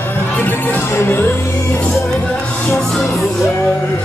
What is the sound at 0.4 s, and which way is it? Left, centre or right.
Music, left.